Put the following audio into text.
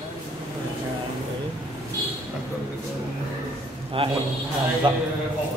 Hai.